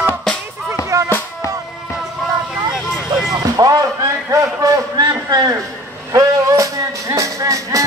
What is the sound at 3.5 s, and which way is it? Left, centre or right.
Music, right.